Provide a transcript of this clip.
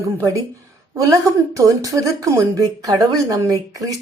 உலகம் தோன்றுவதற்கு முன்பே கடவுள் நம்மை.